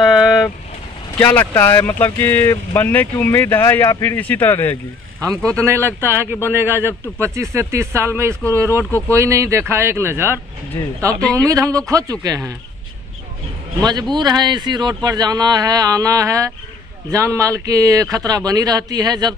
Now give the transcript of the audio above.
क्या लगता है, मतलब कि बनने की उम्मीद है या फिर इसी तरह रहेगी? हमको तो नहीं लगता है कि बनेगा। जब तो 25 से 30 साल में इसको रोड को कोई नहीं देखा एक नज़र जी, तब तो उम्मीद हम लोग खो चुके हैं। मजबूर हैं, इसी रोड पर जाना है आना है, जान माल की खतरा बनी रहती है। जब।